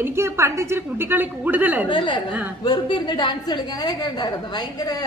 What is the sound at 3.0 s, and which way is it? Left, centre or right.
A woman's voice, left.